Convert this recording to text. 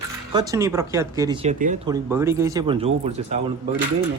કચ્છની પ્રખ્યાત કેરી છે તે થોડી બગડી ગઈ છે, પણ જોવું પડશે, સાવણ બગડી ગઈ ને.